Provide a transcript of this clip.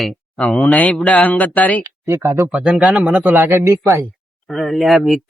હું નહીં બુડા હંગત તારી. એ કાધું ભજન ગાને, મને તો લાગે બીક પાઈ. એટલે આ બીક.